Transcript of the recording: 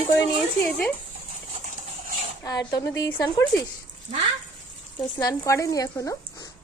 করে নিয়েছি এই যে। আর তনুদি স্নান করছিস? না। তো স্নান করেনি এখনো।